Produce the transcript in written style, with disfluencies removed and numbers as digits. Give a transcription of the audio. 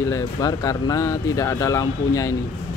Lebar karena tidak ada lampunya ini.